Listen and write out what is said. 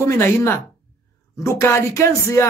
14. Ndũkalike nzĩanĩ.